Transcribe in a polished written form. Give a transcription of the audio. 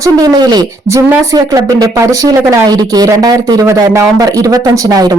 അർജന്റീനയിലെ ജിംനാസിയ ക്ലബിന്റെ പരിശീലകനായിരിക്കെ 2020 നവംബർ 25-നായിരുന്നു.